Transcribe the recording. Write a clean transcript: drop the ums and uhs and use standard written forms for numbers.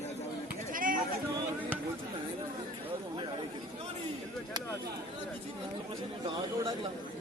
দাদাকেও ডাকলাম।